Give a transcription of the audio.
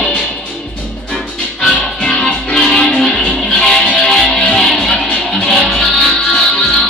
(no speech)